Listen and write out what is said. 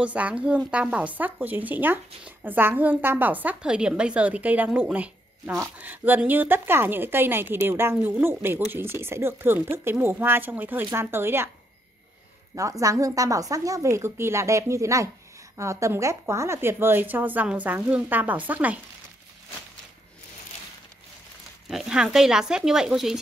Giáng hương tam bảo sắc cô chú anh chị nhá. Giáng hương tam bảo sắc thời điểm bây giờ thì cây đang nụ này. Đó, gần như tất cả những cái cây này thì đều đang nhú nụ để cô chú anh chị sẽ được thưởng thức cái mùa hoa trong cái thời gian tới đấy ạ. Đó, giáng hương tam bảo sắc nhá, về cực kỳ là đẹp như thế này. Tầm ghép quá là tuyệt vời cho dòng giáng hương tam bảo sắc này. Đấy, hàng cây lá xếp như vậy cô chú anh chị.